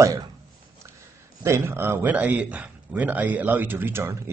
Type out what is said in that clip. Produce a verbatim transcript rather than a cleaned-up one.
Then uh, when I when I allow it to return,